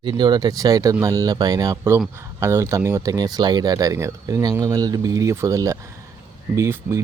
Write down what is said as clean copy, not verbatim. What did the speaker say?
ഇതിന്റെ കൂടെ ടച്ചായിട്ട് നല്ല പൈനാപ്പിളും അതുപോലെ തണ്ണിമത്തങ്ങ സ്ലൈഡായിട്ട് അരിഞ്ഞത്. ഇത് ഞങ്ങൾ നല്ലൊരു BDF, നല്ല ബീഫ്.